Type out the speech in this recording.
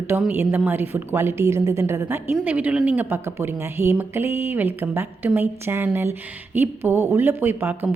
எந்த மாதிரி food quality இருந்ததுன்றதை தான் இந்த வீடியோவில் நீங்கள் பார்க்க போகிறீங்க. ஹே மக்களே, welcome back to my channel. இப்போது உள்ளே போய் பார்க்கும்போது.